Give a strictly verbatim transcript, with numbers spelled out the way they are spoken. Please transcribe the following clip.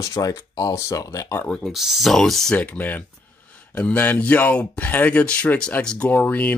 Strike also. That artwork looks so sick, man. And then, yo, Pegatrix X Gorine.